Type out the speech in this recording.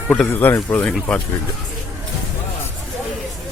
கூட்டத்தை தான் இப்பொழுது நீங்கள் பார்க்கிறீர்கள்.